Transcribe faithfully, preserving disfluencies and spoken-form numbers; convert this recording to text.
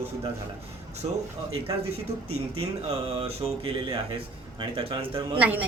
सुद्धा झाला. सो एकाच दिवशी तू तीन तीन शो केलेले आहेस आणि त्याच्यानंतर मग नाही नाही.